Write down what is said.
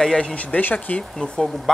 Aí a gente deixa aqui no fogo